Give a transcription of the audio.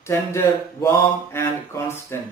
Tender, warm and constant.